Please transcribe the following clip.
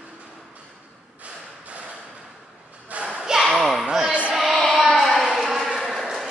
Yes! Oh, nice. Good boy.